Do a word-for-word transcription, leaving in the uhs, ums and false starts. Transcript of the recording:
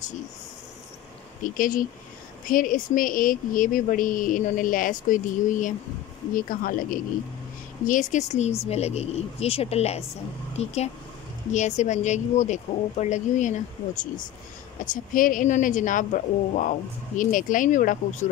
चीज़, ठीक है जी। फिर इसमें एक ये भी बड़ी इन्होंने लेस कोई दी हुई है, ये कहाँ लगेगी? ये इसके स्लीव्स में लगेगी। ये शटल लेस है, ठीक है, ये ऐसे बन जाएगी। वो देखो ऊपर लगी हुई है ना वो चीज़। अच्छा, फिर इन्होंने जनाब, ओ वाओ, ये नेकलाइन भी बड़ा खूबसूरत।